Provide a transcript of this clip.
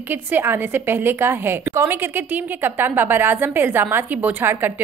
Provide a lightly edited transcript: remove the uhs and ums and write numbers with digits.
Cricket से आने से पहले का है। कौमी क्रिकेट टीम के कप्तान बाबर आजम पे इल्जामात की बौछार करते।